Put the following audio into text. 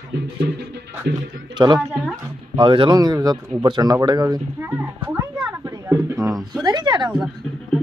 चलो आगे चलो, उनके साथ ऊपर चढ़ना पड़ेगा अभी। हाँ, वहीं जाना पड़ेगा, उधर ही जाना होगा।